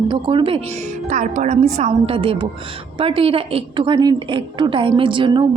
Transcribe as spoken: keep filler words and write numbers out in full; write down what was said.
করবে, তারপর আমি সাউন্ডটা দেবো। বাট এরা একটুখানি একটু টাইমের জন্য।